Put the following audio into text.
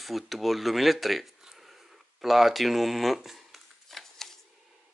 Football 2003 Platinum.